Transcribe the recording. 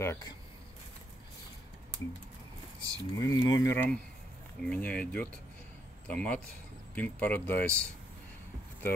Так, седьмым номером у меня идет томат Pink Paradise. Это